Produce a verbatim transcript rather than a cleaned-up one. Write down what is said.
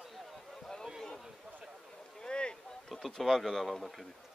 To to, co Varga dawał na kiedy.